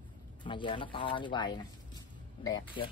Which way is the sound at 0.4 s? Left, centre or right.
Centre.